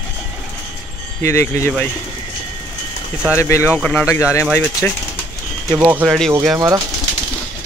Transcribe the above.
ये देख लीजिए भाई, ये सारे बेलगांव कर्नाटक जा रहे हैं भाई बच्चे। ये बॉक्स रेडी हो गया हमारा।